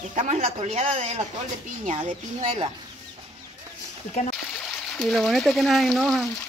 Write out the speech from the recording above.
Estamos en la toleada del atol de piña, de piñuela. ¿Y qué no? Y lo bonito es que no se enojan.